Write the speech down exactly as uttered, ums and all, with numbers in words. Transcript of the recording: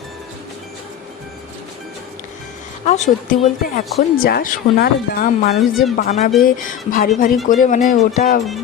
আর সত্যি বলতে এখন যা সোনার দাম, মানুষ যে বানাবে ভারী ভারী করে, মানে ওটা।